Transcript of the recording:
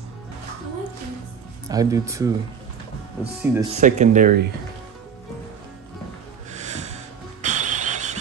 I like this. I do too. Let's see the secondary.